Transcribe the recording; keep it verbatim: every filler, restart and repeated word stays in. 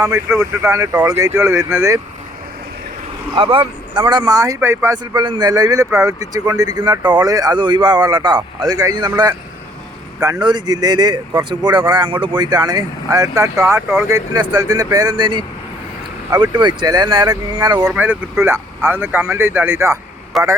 Kilometre വിട്ടിട്ടാണ് toll ഗേറ്റുകൾ വരുന്നത്. അപ്പം നമ്മുടെ മാഹി ബൈപ്പാസിൽ ഇപ്പോൾ നിലവിൽ പ്രവർത്തിച്ചു കൊണ്ടിരിക്കുന്ന ടോള് അത് ഒഴിവാവാനുള്ള കേട്ടോ. അത് കഴിഞ്ഞ് നമ്മുടെ കണ്ണൂർ ജില്ലയിൽ കുറച്ചും കൂടെ കുറേ അങ്ങോട്ട് പോയിട്ടാണ് അടുത്ത ആ ടോൾ ഗേറ്റിന്റെ സ്ഥലത്തിന്റെ പേരെന്തേനി? അത് വിട്ടുപോയി. ചില നേരം ഇങ്ങനെ ഓർമ്മയിൽ കിട്ടൂല. അതൊന്ന് കമൻറ്റ് ചെയ്താളിട്ടാ. വടകര.